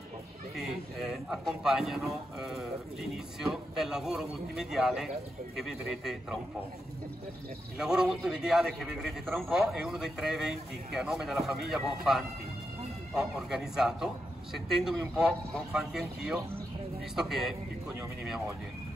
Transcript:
Che accompagnano l'inizio del lavoro multimediale che vedrete tra un po'. Il lavoro multimediale che vedrete tra un po' è uno dei tre eventi che a nome della famiglia Bonfanti ho organizzato, sentendomi un po' Bonfanti anch'io, visto che è il cognome di mia moglie.